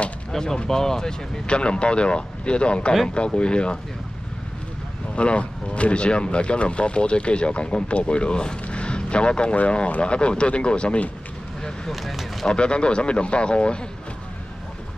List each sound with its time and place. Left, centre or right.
0.3 s speech: centre
1.4 s speech: left
5.1 s speech: left
9.8 s speech: left
10.1 s speech: left
11.9 s speech: centre
12.4 s speech: left